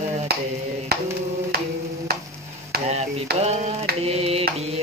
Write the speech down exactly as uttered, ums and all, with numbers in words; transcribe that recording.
Birthday to you. Happy birthday dear.